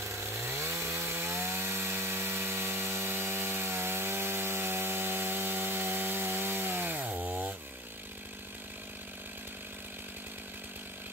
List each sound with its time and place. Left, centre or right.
0.0 s chainsaw: right